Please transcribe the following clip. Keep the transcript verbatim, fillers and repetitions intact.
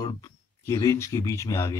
की रेंज के बीच में आ गए।